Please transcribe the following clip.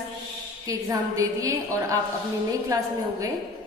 के एग्ज़ाम दे दिए और आप अपनी नई क्लास में हो गए।